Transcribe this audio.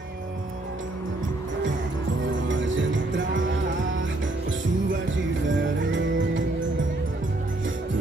Pode entrar, chuva de verão.